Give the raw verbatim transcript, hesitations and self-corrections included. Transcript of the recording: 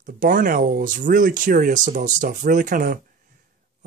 The barn owl is really curious about stuff, really kind of.